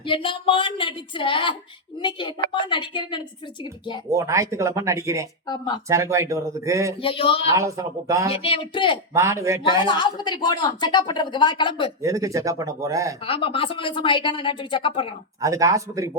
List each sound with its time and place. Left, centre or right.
0.0 s a woman's voice: left
4.1 s speech: centre
5.5 s speech: centre
5.9 s speech: centre
7.0 s a woman's voice: left
7.5 s speech: centre
8.3 s a woman's voice: left
9.1 s speech: centre
9.8 s a woman's voice: centre
12.0 s speech: centre
13.2 s a woman's voice: left
15.4 s speech: centre